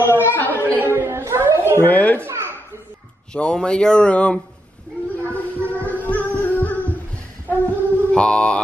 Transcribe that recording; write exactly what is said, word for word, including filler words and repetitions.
Probably. Right? Show me your room. Hi.